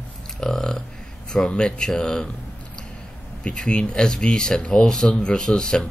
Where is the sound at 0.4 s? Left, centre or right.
Centre.